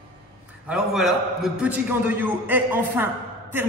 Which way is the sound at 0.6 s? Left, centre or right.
Centre.